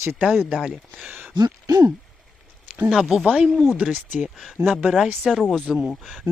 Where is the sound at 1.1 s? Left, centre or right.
Right.